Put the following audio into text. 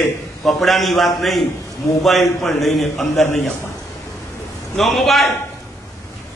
કપડાની વાત નહીં, મોબાઈલ પણ લઈને અંદર નહીં આવવાનું. નો મોબાઈલ.